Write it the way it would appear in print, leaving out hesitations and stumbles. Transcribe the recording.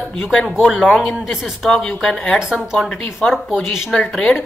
You can go long in this stock, you can add some quantity for positional trade.